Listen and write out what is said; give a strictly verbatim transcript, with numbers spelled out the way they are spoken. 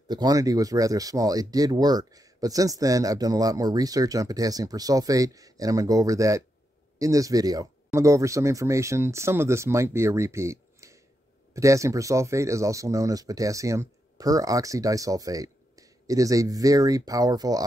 The quantity was rather small. It did work. But since then, I've done a lot more research on potassium persulfate, and I'm gonna go over that in this video. I'm gonna go over some information. Some of this might be a repeat. Potassium persulfate is also known as potassium peroxydisulfate. It is a very powerful